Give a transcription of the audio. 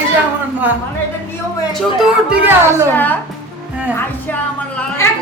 আমার মা, চতুর্দিকে আলো। হ্যাঁ। আইসা আমার।